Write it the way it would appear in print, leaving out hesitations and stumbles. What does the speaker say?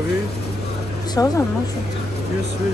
Созан машу.